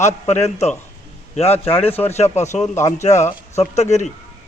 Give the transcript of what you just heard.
आजपर्यंत या 40 वर्षापासून आमच्या सप्तगिरी.